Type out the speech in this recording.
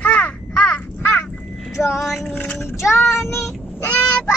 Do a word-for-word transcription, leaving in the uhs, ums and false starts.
Ha ha ha. Johnny, Johnny, never.